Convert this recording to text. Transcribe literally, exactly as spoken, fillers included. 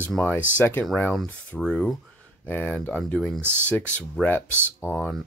This is my second round through, and I'm doing six reps on.